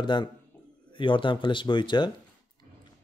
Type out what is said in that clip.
Yordam qilish bo'yicha.